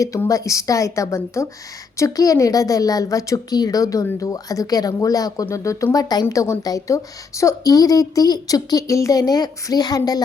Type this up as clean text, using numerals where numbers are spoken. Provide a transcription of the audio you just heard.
ತುಂಬ ಇಷ್ಟ ಆಯ್ತಾ ಬಂತು. ಚುಕ್ಕಿ ಏನು ಇಡೋದಲ್ಲ ಅಲ್ವಾ, ಚುಕ್ಕಿ ಇಡೋದೊಂದು, ಅದಕ್ಕೆ ರಂಗೋಲಿ ಹಾಕೋದೊಂದು ತುಂಬ ಟೈಮ್ ತೊಗೊತಾಯಿತ್ತು. ಸೊ ಈ ರೀತಿ ಚುಕ್ಕಿ ಇಲ್ಲದೇ ಫ್ರೀ ಹ್ಯಾಂಡಲ್.